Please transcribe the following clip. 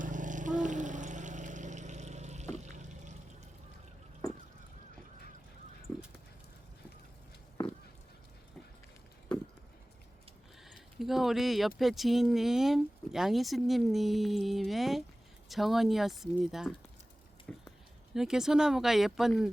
이거 우리 옆에 지인님, 양희수님님의 정원이었습니다. 이렇게 소나무가 예뻤는데.